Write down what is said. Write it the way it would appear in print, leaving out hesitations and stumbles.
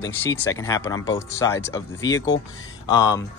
Seats that can happen on both sides of the vehicle.